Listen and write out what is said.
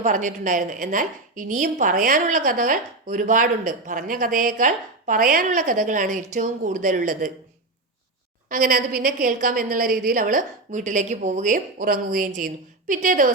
പറഞ്ഞിട്ടുണ്ടായിരുന്നു. എന്നാൽ ഇനിയും പറയാനുള്ള കഥകൾ ഒരുപാടുണ്ട്. പറഞ്ഞ കഥയേക്കാൾ പറയാനുള്ള കഥകളാണ് ഏറ്റവും കൂടുതലുള്ളത്. അങ്ങനെ അത് പിന്നെ കേൾക്കാം എന്നുള്ള രീതിയിൽ അവൾ വീട്ടിലേക്ക് പോവുകയും ഉറങ്ങുകയും ചെയ്യുന്നു. പിറ്റേ ദിവസം.